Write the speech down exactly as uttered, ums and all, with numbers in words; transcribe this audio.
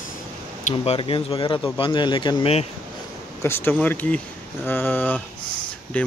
Bargains वगैरह तो बंद है, लेकिन मैं कस्टमर की।